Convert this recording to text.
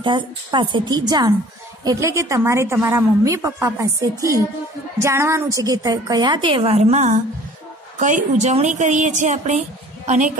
પાસેથી જાણો. એટલે કે તમારે તમારા મમ્મી પપ્પા પાસેથી જાણવાનું છે કે કયા તહેવારમાં કઈ ઉજવણી કરીએ છીએ આપણે અને.